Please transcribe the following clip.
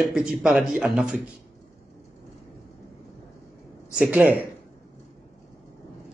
Un petit paradis en Afrique. C'est clair.